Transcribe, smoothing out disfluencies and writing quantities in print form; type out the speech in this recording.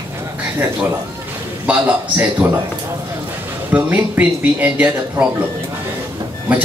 Saya tolak. Balak saya tolak. Pemimpin BN dia ada problem. Macam